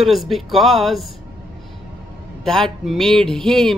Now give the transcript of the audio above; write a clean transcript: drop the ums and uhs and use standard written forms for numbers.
Because that made him